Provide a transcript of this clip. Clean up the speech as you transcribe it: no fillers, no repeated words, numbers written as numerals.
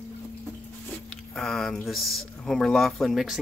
This Homer Laughlin mixing